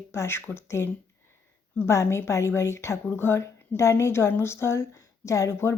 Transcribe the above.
বাস করতেন। বামে পারিবারিক ঠাকুরঘর, ডানে জন্মস্থল, যার উপর।